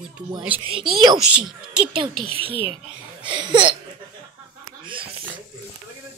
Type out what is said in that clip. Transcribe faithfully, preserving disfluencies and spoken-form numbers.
It was. Yoshi, get out of here.